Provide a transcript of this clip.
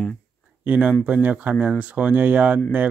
이는 번역하면 소녀야.